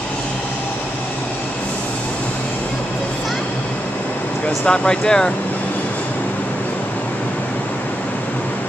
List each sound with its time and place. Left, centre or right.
4.6 s speech: centre